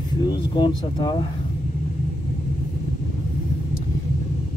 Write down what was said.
Fuse कौन सा था?